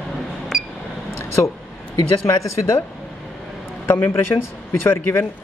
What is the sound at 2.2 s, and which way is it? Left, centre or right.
Speech, left.